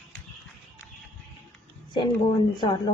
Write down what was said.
เส้นบนสอดล